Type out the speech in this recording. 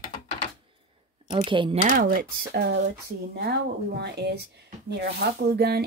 Okay, now let's see. Now what we want is we need our hot glue gun.